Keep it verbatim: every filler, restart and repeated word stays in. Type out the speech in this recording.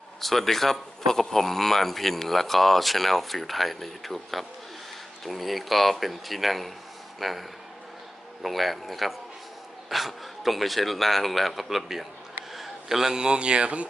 สวัสดีครับพบกับผมมานพินแล้วก็ Channel ฟิลไทยใน YouTube ครับ ตรงนี้ก็เป็นที่นั่งหน้า โรงแรมนะครับ ตรงไม่ใช่หน้าโรงแรมครับระเบียง กำลังงงเงียเพิ่ง